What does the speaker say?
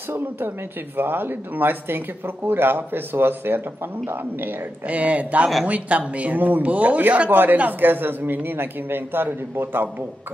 Absolutamente válido, mas tem que procurar a pessoa certa para não dar merda. É, dá muita merda. Muita. Poxa, e agora eles querem essas meninas que inventaram de botar a boca.